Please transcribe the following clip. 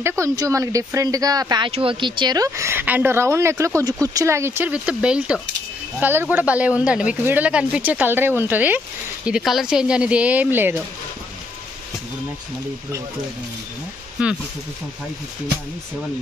అంటే కొంచెం మనకి డిఫరెంట్గా ప్యాచ్ వర్క్ ఇచ్చారు. And round neck లో కొంచెం కుచ్చులాగా ఇచ్చారు with belt. Colour కూడా భలే ఉందండి. మీకు వీడియోలో కనిపించే కలరే ఉంటుంది. ఇది కలర్ చేంజ్ అనేది ఏం లేదు. ఇప్పుడు నెక్స్ట్ మళ్ళీ ఇప్పుడు ఎక్కువ ఇప్పుడు చూపిస్తాం 550 అని 7.